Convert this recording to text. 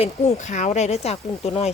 เป็นกุ้งขาวได้เด้อจ้า กุ้งตัวน้อย